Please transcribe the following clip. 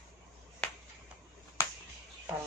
Parang